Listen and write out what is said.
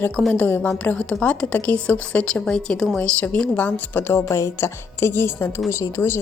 Рекомендую вам приготувати такий суп з сочевиці. Думаю, що він вам сподобається. Це дійсно дуже і дуже